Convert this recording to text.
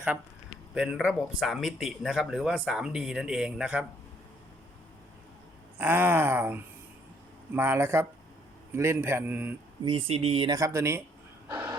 ครับ เป็นระบบ 3 มิตินะครับ หรือว่า 3D นั่นเองนะครับ มาแล้วครับ เล่นแผ่น VCD นะครับตัวนี้